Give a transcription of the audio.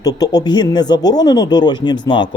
Тобто обгін не заборонено дорожнім знаком.